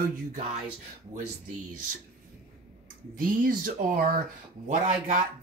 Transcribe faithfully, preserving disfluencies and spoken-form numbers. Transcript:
You guys was these. These are what I got.